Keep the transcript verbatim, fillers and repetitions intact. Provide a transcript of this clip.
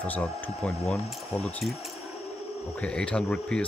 Those are two point one quality. Okay, eight hundred p.